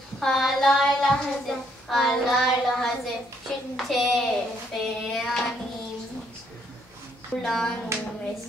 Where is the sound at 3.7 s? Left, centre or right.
Centre.